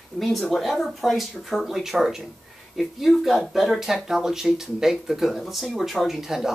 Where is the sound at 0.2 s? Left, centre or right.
Centre.